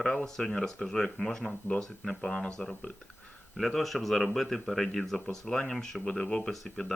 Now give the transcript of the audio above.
Сьогодні розкажу, як можна досить непогано заробити. Для того, щоб заробити, перейдіть за посиланням, що буде в описі під.